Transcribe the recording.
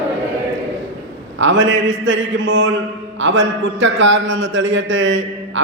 അവനെ വിസ്തരിക്കുമ്പോൾ അവൻ കുറ്റക്കാരനെന്ന് തെളിയട്ടെ.